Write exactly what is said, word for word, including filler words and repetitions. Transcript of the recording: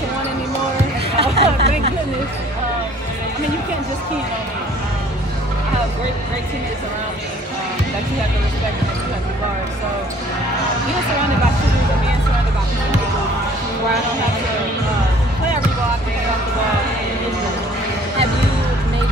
One anymore. Uh, thank goodness. Um, I mean, you can't just key on me. Um, I have great, great teammates around me um, that you have to respect and that you have to guard. So um, being surrounded by shooters and being surrounded by playmakers where I don't have to uh, play every ball, I can play off the ball is great. Have you made